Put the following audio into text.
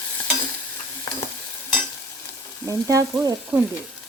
మెంతాకు ఎక్కువ ఉంది.